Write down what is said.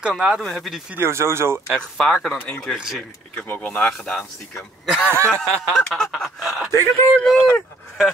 Kan nadoen, heb je die video sowieso echt vaker dan één keer gezien. Ik heb hem ook wel nagedaan, stiekem. Dikke.